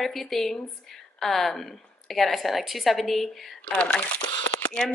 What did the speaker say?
A few things. Again, I spent like $270. I am